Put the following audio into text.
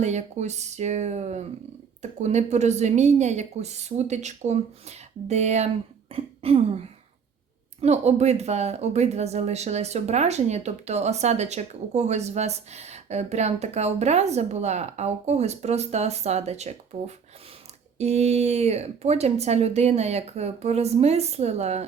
Якусь таку непорозуміння, якусь сутичку, де, ну, обидва залишились ображені, тобто осадочок у когось з вас прям така образа була, а у когось просто осадочок був. І потім ця людина як порозмислила.